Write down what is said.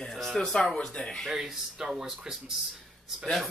Yeah, still Star Wars Day. Very Star Wars Christmas special.